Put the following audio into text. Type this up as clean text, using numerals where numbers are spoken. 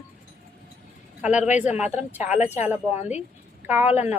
Colour వైజ్గా మాత్రం చాలా చాలా బాగుంది. కావాలన్న.